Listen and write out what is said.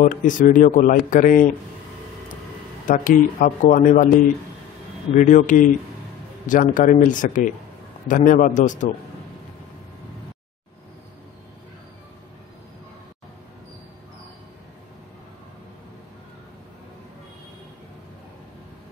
और इस वीडियो को लाइक करें ताकि आपको आने वाली वीडियो की जानकारी मिल सके। धन्यवाद दोस्तों।